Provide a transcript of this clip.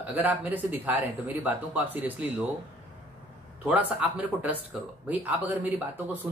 अगर आप मेरे से दिखा रहे हैं तो मेरी बातों को आप सीरियसली लो, थोड़ा सा आप मेरे को ट्रस्ट करो। भाई आप अगर मेरी बातों को सुन।